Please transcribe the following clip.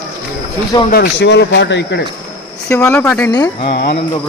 చూసే ఉంటారు శివల పాట ఇక్కడే. శివాల పాట అండి. ఆనంద.